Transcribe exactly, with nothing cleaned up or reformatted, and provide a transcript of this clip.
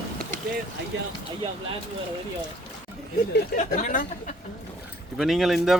ஐயா ஐயா பிளான் வேற தெரியும். இப்போ நீங்கள் இந்த.